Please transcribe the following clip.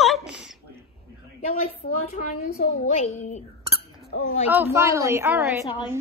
You're like 4 times away. Oh, like Oh, finally. All right.